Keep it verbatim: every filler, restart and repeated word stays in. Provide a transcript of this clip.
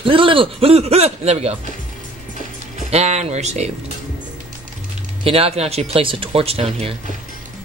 And there we go. And we're saved. Okay, now I can actually place a torch down here.